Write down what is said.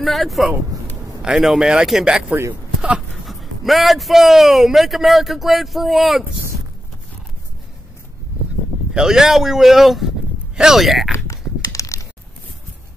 Magfo. I know, man. I came back for you. Magfo! Make America great for once! Hell yeah, we will. Hell yeah.